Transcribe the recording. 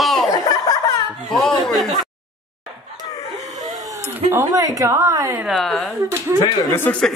Holy Oh my god. Taylor, this looks like